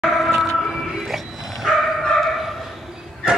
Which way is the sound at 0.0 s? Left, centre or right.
Centre.